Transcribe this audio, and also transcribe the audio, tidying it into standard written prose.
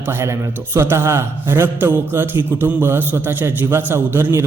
पाहायला मिळतो. स्वतः रक्त ओकत ही कुटुंब स्वतःच्या जीवाचा उदरनिर्वाह.